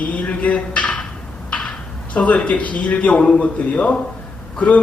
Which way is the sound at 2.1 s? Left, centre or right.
Left.